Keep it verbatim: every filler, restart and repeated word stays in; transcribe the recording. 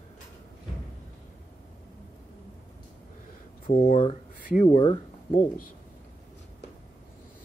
For fewer moles.